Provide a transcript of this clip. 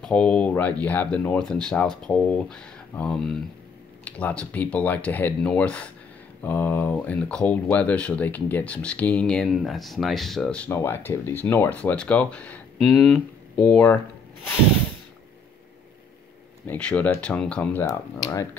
Pole, right? You have the North and South Pole. Lots of people like to head north in the cold weather so they can get some skiing in. That's nice snow activities. North, let's go. N or make sure that tongue comes out, all right?